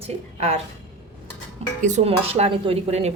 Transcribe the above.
আর কিছু মশলা আমি তৈরি করে নেব।